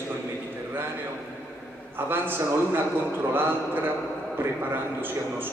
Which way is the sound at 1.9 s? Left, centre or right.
Right.